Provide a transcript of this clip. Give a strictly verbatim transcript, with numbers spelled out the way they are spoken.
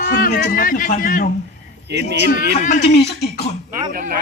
คนในจังหวัดนครพนม อินอินอิน มันจะมีสักกี่คน อินกับ